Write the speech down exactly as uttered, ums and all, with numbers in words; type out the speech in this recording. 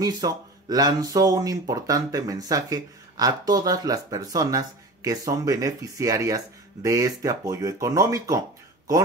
Lanzó un importante mensaje a todas las personas que son beneficiarias de este apoyo económico. Con